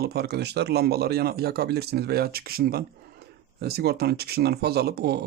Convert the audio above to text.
Alıp arkadaşlar lambaları yakabilirsiniz veya çıkışından, sigortanın çıkışından faz alıp o